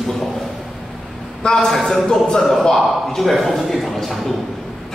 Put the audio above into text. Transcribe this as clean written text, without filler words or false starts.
不同的。那产生共振的话，你就可以控制电场的强度。